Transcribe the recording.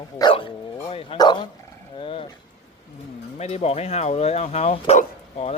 โอ้โห ข้างโน้นเออ ไม่ได้บอกให้เห่าเลยเอาเห่า พอแล้ว